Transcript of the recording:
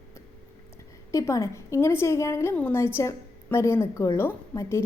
ടിപ്പാണ്. ഇങ്ങനെ ചെയ്യുകയാണെങ്കിൽ 3 ആഴ്ച വരെ നിൽക്കുകയുള്ളൂ. മറ്റേ.